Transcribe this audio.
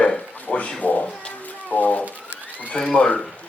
오시고 또 부처님을.